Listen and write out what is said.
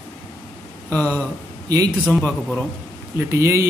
Eighth some பார்க்க போகிறோம். Let A.